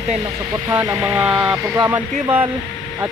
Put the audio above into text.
No, suportahan ang mga programa ni Kuya Val. At